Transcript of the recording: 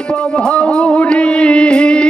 बभौरी।